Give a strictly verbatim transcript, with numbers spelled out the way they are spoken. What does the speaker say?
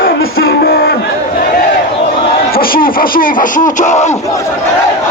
মুসলমান, ফাঁসি, ফাঁসি, ফাঁসি চাই।